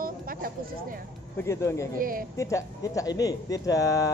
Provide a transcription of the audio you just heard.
pada khususnya. Begitu nggih. Tidak ini, tidak.